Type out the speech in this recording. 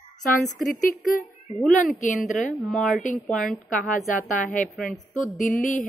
सांस्कृतिक घुलन केंद्र melting point कहा जाता है फ्रेंड्स? तो दिल्ली।